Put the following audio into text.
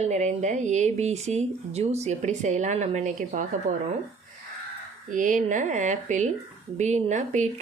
நிறைந்த ABC juice எப்படி செய்யலாம் நம்ம இன்றைக்கி பார்க்க போகிறோம். ஏன்னா ஆப்பிள், பின்னா.